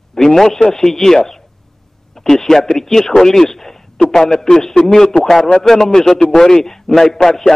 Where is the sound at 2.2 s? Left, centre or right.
Centre.